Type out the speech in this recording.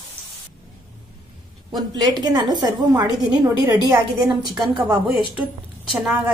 ಒಂದು ಪ್ಲೇಟ್ಗೆ ನಾನು ಸರ್ವ್ ಮಾಡಿದ್ದೀನಿ. ನೋಡಿ, ರೆಡಿ ಆಗಿದೆ ನಮ್ಮ ಚಿಕನ್ ಕಬಾಬು. ಎಷ್ಟು ಚೆನ್ನಾಗಿ.